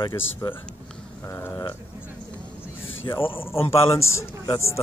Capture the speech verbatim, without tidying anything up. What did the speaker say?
But uh, yeah, on, on balance, that's.